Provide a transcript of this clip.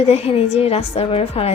দেখেন এই যে রাস্তার পরে ফালাই।